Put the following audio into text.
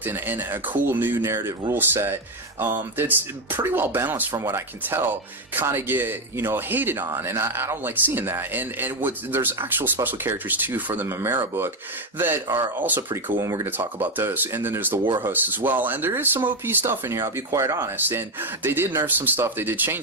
And a cool new narrative rule set that's pretty well balanced from what I can tell, kind of get, you know, hated on, and I don't like seeing that. And there's actual special characters too for the Mymeara book that are also pretty cool, and we're going to talk about those. And then there's the Warhost as well, and there is some OP stuff in here, I'll be quite honest, and they did nerf some stuff, they did change